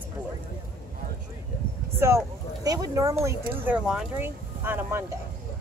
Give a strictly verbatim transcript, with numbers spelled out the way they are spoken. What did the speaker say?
Blue. So they would normally do their laundry on a Monday.